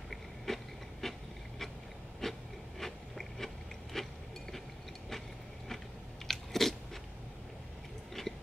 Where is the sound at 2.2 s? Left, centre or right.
Centre.